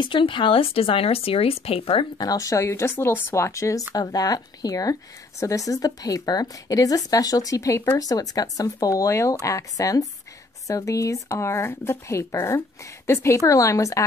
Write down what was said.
Eastern Palace Designer Series paper, and I'll show you just little swatches of that here. So this is the paper. It is a specialty paper, so it's got some foil accents. So these are the paper. This paper line was